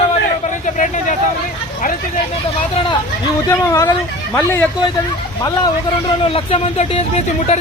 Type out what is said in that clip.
తరలించే ప్రయత్నం చేస్తా ఉంది. అరెస్ట్ చేసినంత మాత్రాన ఈ ఉద్యమం ఆగదు, మళ్ళీ ఎక్కువైతుంది. మళ్ళా ఒక 2 రోజులు 1,00,000 మంది టీఎస్పీఎస్సీ ముట్టడి.